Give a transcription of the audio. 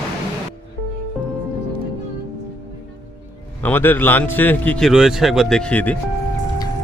আমাদের লাঞ্চে কি কি রয়েছে একবার দেখিয়ে দিই।